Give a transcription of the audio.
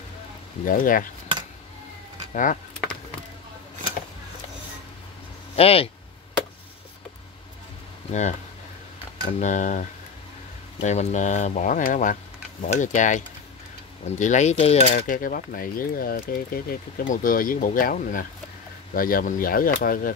Gỡ ra. Đó. Ê. Nè. Mình này mình bỏ ngay các bạn, bỏ vô chai. Mình chỉ lấy cái bắp này với cái motor với cái bộ gáo này nè. Rồi giờ mình gỡ ra coi.